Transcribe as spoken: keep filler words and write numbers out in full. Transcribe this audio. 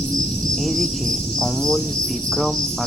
এদিকে অমল, বিক্রম আর।